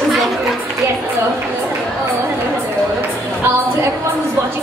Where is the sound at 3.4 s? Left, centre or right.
Right.